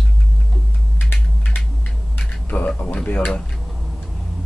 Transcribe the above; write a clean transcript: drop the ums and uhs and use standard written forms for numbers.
But I want to be able to.